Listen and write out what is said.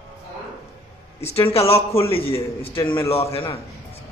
Stand का lock खोल लीजिए, स्टैंड में लॉक है ना।